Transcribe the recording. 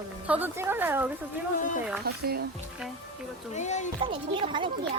저도 찍을래요. 여기서 찍어주세요. 가세요. 네, 이거 좀. 일단 전기로 가는 길이야.